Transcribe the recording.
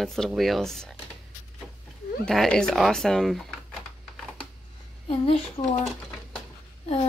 Its little wheels. That is awesome. In this drawer.